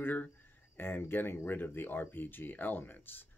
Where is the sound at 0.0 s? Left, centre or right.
Left.